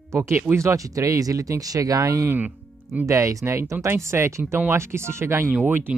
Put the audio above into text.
Porque o slot 3 ele tem que chegar em 10, né? Então tá em 7. Então eu acho que se chegar em 8, em